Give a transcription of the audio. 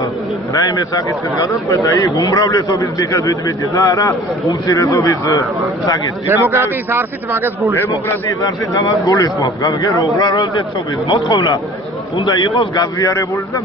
რაიმე საკითხის გადაწყვეტა, იქ უმრავლესობის მიხედვით მიდის და არა უმცირესობის საკითხი. დემოკრატიის არსიც მაგას გულისხმობს. დემოკრატიის არსიც ამას გულისხმობს. გამიგე, რომ უმრავლესობის მოთხოვნა უნდა იყოს გაზიარებული და.